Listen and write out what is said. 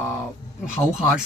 How harsh.